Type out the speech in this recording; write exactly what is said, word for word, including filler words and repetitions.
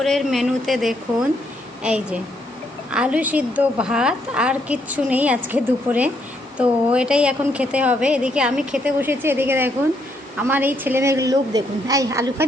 দুপুরের মেনুতে দেখুন, এই যে আলু সিদ্ধ ভাত, আর কিচ্ছু নেই আজকে দুপুরে, তো এটাই এখন খেতে হবে। এদিকে আমি খেতে বসেছি, এদিকে দেখুন আমার এই ছেলে মেয়ের লোক দেখুন, এই আলু খাবি।